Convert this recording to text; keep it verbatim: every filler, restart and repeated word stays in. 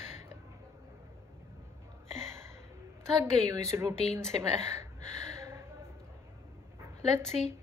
थक गई हूँ इस रूटीन से मैं। Let's see.